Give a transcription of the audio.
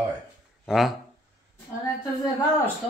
A? A ne te zajebavaš to.